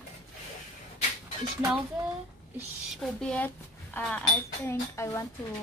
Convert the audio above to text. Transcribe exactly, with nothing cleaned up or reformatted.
Ich glaube, ich probiere. Uh, I think I want to.